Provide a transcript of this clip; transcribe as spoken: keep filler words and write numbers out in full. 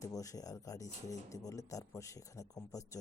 বসে আর গাড়ি ছেড়ে দিতে বলে। তারপর সেখানে কম্পাস।